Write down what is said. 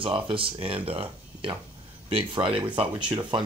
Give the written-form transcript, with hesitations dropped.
Office, and you know, being Friday, we thought we'd shoot a fun